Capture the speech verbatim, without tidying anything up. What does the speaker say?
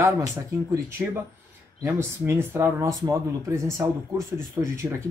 Armas aqui em Curitiba. Viemos ministrar o nosso módulo presencial do curso de estojo de tiro aqui.